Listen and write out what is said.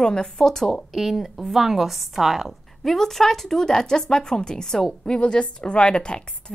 From a photo in Van Gogh style. We will try to do that just by prompting. So we will just write a text.